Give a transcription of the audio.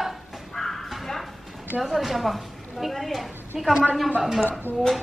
Ya. Di atas ada siapa? Ini kamarnya mbak-mbakku.